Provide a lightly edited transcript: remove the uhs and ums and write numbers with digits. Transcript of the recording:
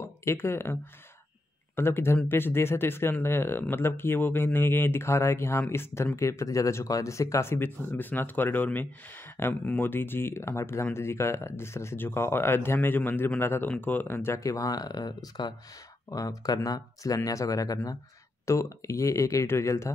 एक मतलब कि धर्मनिरपेक्ष देश है, तो इसके अंदर मतलब कि वो कहीं नहीं कहीं दिखा रहा है कि हाँ हम इस धर्म के प्रति ज़्यादा झुकाव है। जैसे काशी विश्वनाथ कॉरिडोर में मोदी जी, हमारे प्रधानमंत्री जी का जिस तरह से झुकाव, और अयोध्या में जो मंदिर बन रहा था तो उनको जाके वहाँ उसका करना, शिलान्यास वगैरह करना, तो ये एक एडिटोरियल था।